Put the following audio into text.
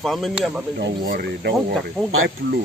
How many? Don't worry, don't worry. Hunger. Pipe low.